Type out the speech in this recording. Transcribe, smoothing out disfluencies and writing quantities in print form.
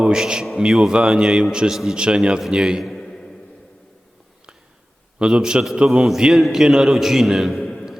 Miłowania i uczestniczenia w niej. No to przed Tobą wielkie narodziny.